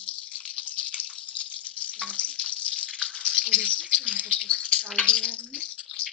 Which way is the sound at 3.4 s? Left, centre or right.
Left.